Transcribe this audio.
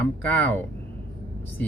39